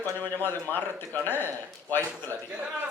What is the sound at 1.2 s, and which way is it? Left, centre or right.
Speech, left.